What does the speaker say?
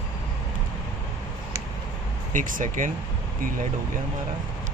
एक second, P lead हो गया हमारा।